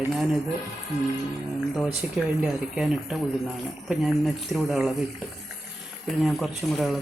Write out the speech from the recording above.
ഞാനിത് ദോശയ്ക്ക് വേണ്ടി അരയ്ക്കാനിട്ട ഉഴുന്നാണ്. അപ്പം ഞാൻ ഇന്ന് ഇത്തിരി കൂടെ അളവിട്ട്, ഇത് ഞാൻ കുറച്ചും കൂടെ അളവ്.